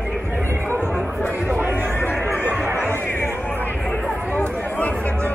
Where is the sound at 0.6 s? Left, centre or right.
Left.